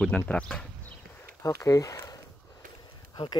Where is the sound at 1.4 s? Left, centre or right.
Left.